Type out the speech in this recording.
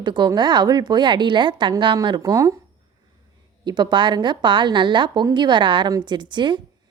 விட்டுக்கோங்க. அவல் போய் அடியில் தங்காமல் இருக்கும். இப்போ பாருங்கள், பால் நல்லா பொங்கி வர ஆரம்பிச்சிருச்சு.